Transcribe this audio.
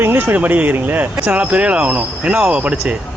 English medium படிக்க வைக்கிறீங்களே, நல்லா பெரிய ஆள் ஆகணும். என்ன ஆவா படிச்சு?